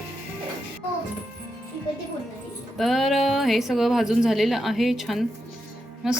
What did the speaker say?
तर हे सगळं भाजून झालेलं आहे छान. मस्त.